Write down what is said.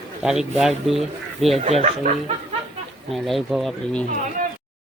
તારીખ 12/2/2026 અને લાઈવ ભાવ આપણે નહીં.